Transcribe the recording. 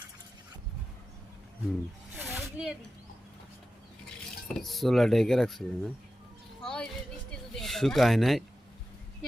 চুলা ডেকে রাখছিল না, শুকায় নাই।